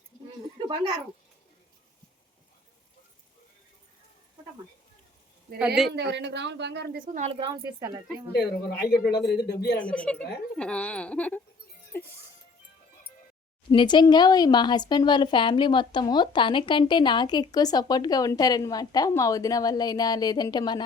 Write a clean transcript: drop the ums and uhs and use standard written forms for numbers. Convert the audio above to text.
బంగారం. అది. 2 గ్రాములు బంగారం తీసుకుని 4 గ్రాములు తీసుకెళ్ళచ్చు. అంటే రాయి కట్టిన వాళ్ళందరూ ఏదో డబ్బులు ఇవ్వాలన్నారు కదా. నిజంగా మా హస్బెండ్ వాళ్ళ ఫ్యామిలీ మొత్తము తనకంటే నాకు ఎక్కువ సపోర్ట్గా ఉంటారనమాట. మా వదిన వాళ్ళైనా లేదంటే మా